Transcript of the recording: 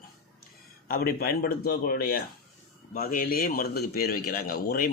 அப்படி பயன்படுத்தக்கூடிய வகையிலேயே மருந்துக்கு பேர் வைக்கிறாங்க. உரை.